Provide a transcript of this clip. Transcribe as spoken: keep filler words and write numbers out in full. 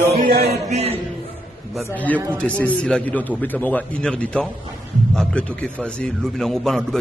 Babillet kutu esi esilaki, donc tobeta moko ya une heure du temps. Après toke phase lobi nango bana.